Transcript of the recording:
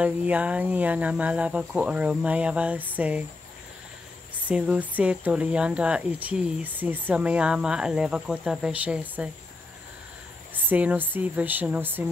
Ya na malava ko oro mai ava se. Se luse tolianda iti si sameama aleva kota veshese. Se no si vishano si.